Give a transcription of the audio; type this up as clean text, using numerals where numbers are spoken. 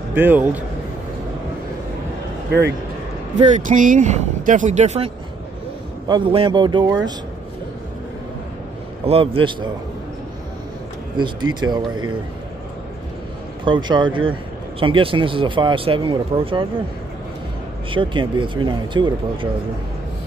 Build. Very, very clean. Definitely different. Love the Lambo doors. I love this though. This detail right here. ProCharger. So I'm guessing this is a 5.7 with a ProCharger. Sure can't be a 392 with a ProCharger.